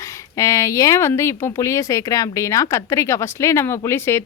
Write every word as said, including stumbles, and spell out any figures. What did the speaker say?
ஏன் வந்து இப்போ புளியை சேர்க்குறேன் அப்படின்னா, கத்திரிக்காய் ஃபஸ்ட்லேயே நம்ம புளி சேர்த்து.